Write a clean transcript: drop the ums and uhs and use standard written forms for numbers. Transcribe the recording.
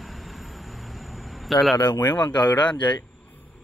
Đây là đường Nguyễn Văn Cừ đó anh chị.